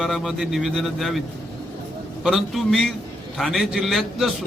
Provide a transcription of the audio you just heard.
मध्ये निवेदनं द्यावीत, परंतु मी ठाणे जिल्ह्यात नसून.